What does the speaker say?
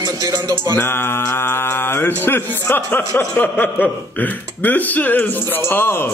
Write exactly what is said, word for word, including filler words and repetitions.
Nah, this shit's tough. This shit is tough.